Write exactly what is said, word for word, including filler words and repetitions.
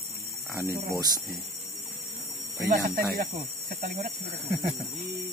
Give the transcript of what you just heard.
Ani bos nih. Nyantai. Aku sekali ngorek.